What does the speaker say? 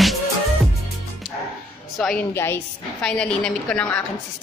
So, ayun guys. Finally, na-meet ko ng aking sister.